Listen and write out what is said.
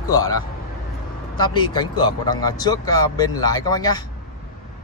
Cửa nào. Táp ly cánh cửa của đằng trước bên lái các bác nhá.